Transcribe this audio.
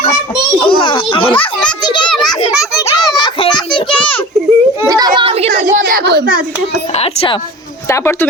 আচ্ছা, তারপর তুমি।